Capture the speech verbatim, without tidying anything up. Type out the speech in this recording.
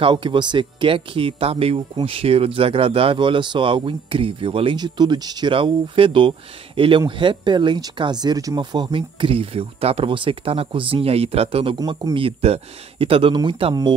Que você quer que tá meio com cheiro desagradável, olha só, algo incrível. Além de tudo, de tirar o fedor, ele é um repelente caseiro de uma forma incrível, tá? Pra você que tá na cozinha aí tratando alguma comida e tá dando muita mosca,